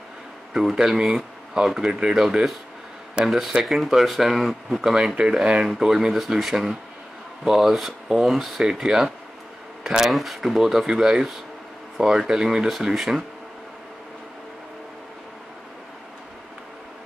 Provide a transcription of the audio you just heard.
to tell me how to get rid of this. And the second person who commented and told me the solution was Om Sethia. Thanks to both of you guys for telling me the solution.